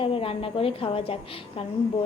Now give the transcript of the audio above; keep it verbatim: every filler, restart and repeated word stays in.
রান্না করে খাওয়া যাক, কারণ।